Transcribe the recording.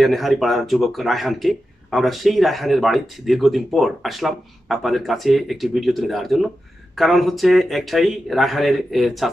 নেহারিপাড়ার যুবক রায়হানকে। আমরা সেই রায়হানের বাড়িতে দীর্ঘদিন পর আসলাম আপনাদের কাছে একটি ভিডিও তুলে দেওয়ার জন্য। কারণ হচ্ছে একটাই, রায়হানের চাচা।